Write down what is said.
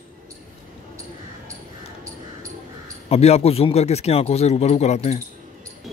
अभी आपको जूम करके इसकी आंखों से रूबरू कराते हैं।